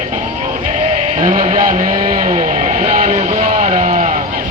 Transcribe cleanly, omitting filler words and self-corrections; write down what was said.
မပြနဲ့။ လာနေသွားတာ။